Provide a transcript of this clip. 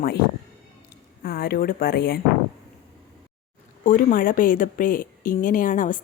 ആരോട് പറയാൻ? ഒരു മഴ പെയ്തപ്പോഴേ ഇങ്ങനെയാണ് അവസ്ഥ.